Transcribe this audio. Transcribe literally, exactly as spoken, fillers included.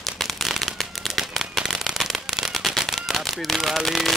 Happy Diwali.